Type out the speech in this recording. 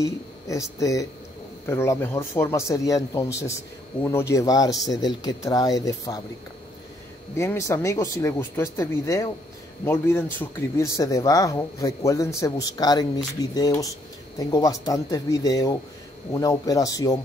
Pero la mejor forma sería entonces uno llevarse del que trae de fábrica. Bien, mis amigos, si les gustó este video, no olviden suscribirse debajo. Recuérdense buscar en mis videos. Tengo bastantes videos, una operación.